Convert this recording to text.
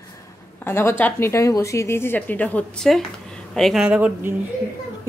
আর দেখো চাটনিটা আমি বসিয়ে দিয়েছি, চাটনিটা হচ্ছে। আর এখানে দেখো।